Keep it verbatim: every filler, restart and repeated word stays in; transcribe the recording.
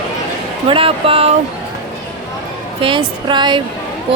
Vada pav, French fry.